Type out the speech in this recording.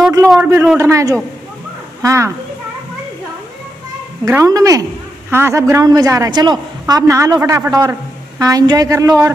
लोट लो और भी लोटना है जो। हाँ ग्राउंड में, हाँ सब ग्राउंड में जा रहा है। चलो आप नहा लो फटाफट और हाँ एंजॉय कर लो। और।